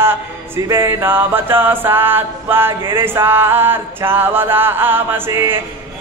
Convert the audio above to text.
शिवेन वचसा त्वा गिरिशार्चा वदामसि।